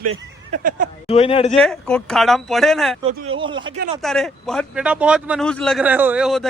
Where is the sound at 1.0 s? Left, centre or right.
Centre.